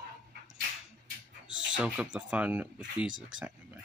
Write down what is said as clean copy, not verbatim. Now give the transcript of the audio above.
Soak up the fun with these exciting.